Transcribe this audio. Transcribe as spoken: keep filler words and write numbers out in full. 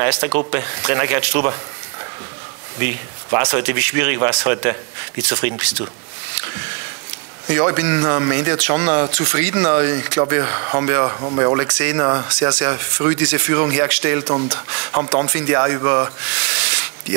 Meistergruppe, Trainer Gerd Struber. Wie war es heute, wie schwierig war es heute, wie zufrieden bist du? Ja, ich bin am Ende jetzt schon äh, zufrieden. Ich glaube, wir haben ja, haben wir alle gesehen, äh, sehr, sehr früh diese Führung hergestellt und haben dann, finde ich, auch über die